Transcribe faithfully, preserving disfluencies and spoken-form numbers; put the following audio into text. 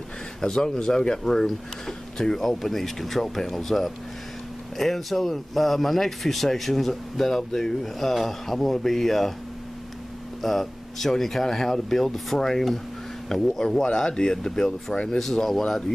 As long as I've got room to open these control panels up. And so uh, my next few sections that I'll do, uh, I'm gonna be uh, uh, showing you kinda how to build the frame, and wh or what I did to build the frame. This is all what I do.